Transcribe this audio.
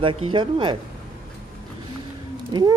Daqui já não é.